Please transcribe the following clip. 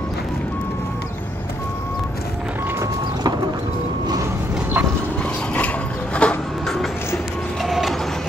(no speech)